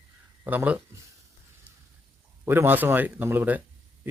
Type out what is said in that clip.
അപ്പോൾ നമ്മൾ ഒരു മാസമായി നമ്മളിവിടെ.